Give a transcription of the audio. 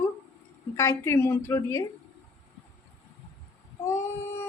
গায়ত্রী মন্ত্র দিয়ে। ওম।